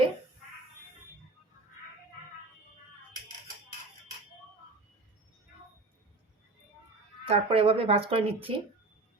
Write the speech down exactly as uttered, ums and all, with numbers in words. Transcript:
তারপর এভাবে ভাঁজ করে নিচ্ছি।